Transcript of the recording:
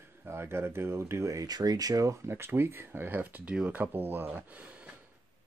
I got to go do a trade show next week. I have to do a couple.